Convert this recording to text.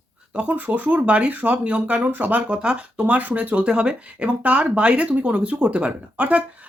তখন শ্বশুর বাড়ির সব নিয়মকানুন, সবার কথা তোমার শুনে চলতে হবে এবং তার বাইরে তুমি কোনো কিছু করতে পারবে না। অর্থাৎ